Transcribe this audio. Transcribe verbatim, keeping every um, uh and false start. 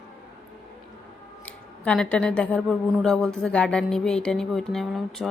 কানের টানের দেখার পর বুনুরা বলতেছে গার্ডার নিবে, এইটা নিবে, ওইটা নিবে। বললাম চল।